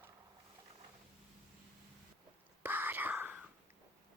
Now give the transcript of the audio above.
Para.